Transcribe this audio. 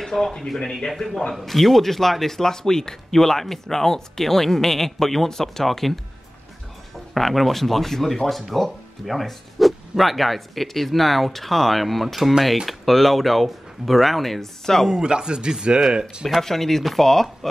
Talking, you're going to need every one of them. You were just like this last week. You were like, my throat's killing me, but you won't stop talking. God. Right, I'm going to watch some vlogs. I wish your bloody voice would go, to be honest. Right, guys, it is now time to make Lodo brownies. So, ooh, that's a dessert. We have shown you these before.